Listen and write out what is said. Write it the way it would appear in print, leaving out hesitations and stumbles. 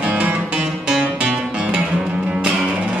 (no speech)